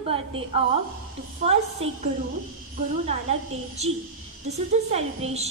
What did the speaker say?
Birthday of the first Sikh Guru, Guru Nanak Dev Ji. This is the celebration.